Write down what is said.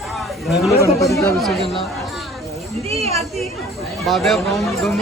निघलो गणपतीच्या विसर्जनाला. बाब्या फ्रॉम.